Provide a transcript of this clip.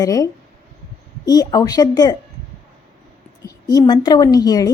ಈ ಮಂತ್ರವನ್ನು ಹೇಳಿ.